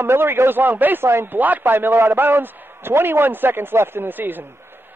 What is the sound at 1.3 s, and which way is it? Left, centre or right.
A man's voice, right.